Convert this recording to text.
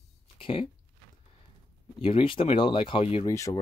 Okay, you reach the middle like how you reached over.